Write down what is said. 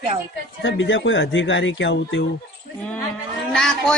અચ્છા, બીજા કોઈ અધિકારી કે આવું તેવું? ના, કોઈ.